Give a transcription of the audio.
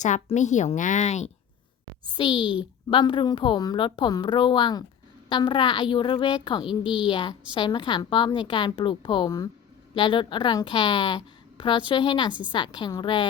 ชับไม่เหี่ยวง่าย 4. บำรุงผมลดผมร่วง ตำราอายุรเวทของอินเดียใช้มะขามป้อมในการปลูกผม และลดรังแค เพราะช่วยให้หนังศีรษะแข็งแร